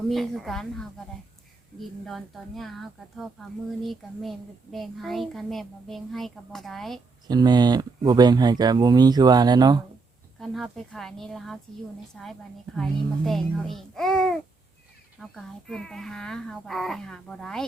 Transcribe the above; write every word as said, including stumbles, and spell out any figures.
มีคือกันเฮาก็ได้ ดินดอนตอนหญ้าเฮาก็ทอผ้ามือนี่ก็แม่แบ่งให้คันแม่บ่แบ่งให้ก็บ่ได้ คันแม่บ่แบ่งให้ก็บ่มีคือว่าแหล้วเนาะ โดยคันเฮาไปขายนี่แล้วเฮาสิอยู่ในซ้ายบัดนี้ขายนี่มาแต่งเฮาเองเฮาก็ให้เพิ่นไปหาเฮาบัดไปหาบ่ได้